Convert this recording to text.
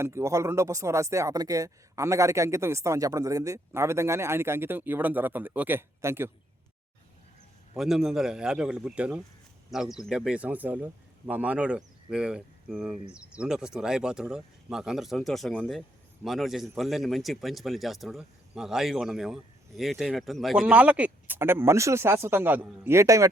ఒకళ్ళు రెండో పుస్తకం రాస్తే అతనికి అన్నగారికి అంకితం ఇస్తామని చెప్పడం జరిగింది. ఆ విధంగానే ఆయనకి అంకితం ఇవ్వడం జరుగుతుంది. Okay, thank you. 1951 పుట్టాను. నాకు ఇప్పుడు 70 సంవత్సరాలు. మా మానవుడు రెండో పుస్తకం రాయబోతున్నాడు. మాకు అందరూ సంతోషంగా ఉంది. మానవుడు చేసిన పనులన్నీ మంచి మంచి పనులు చేస్తున్నాడు. మాకు హాయిగా ఉన్నాం మేము. ఏ టైం ఎట్టుంది మాకు. కొన్నాళ్ళకి అంటే మనుషులు శాశ్వతం కాదు. ఏ టైం.